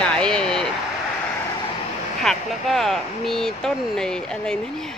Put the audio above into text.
าย ผักแล้วก็มีต้นในอะไรนะเนี่ย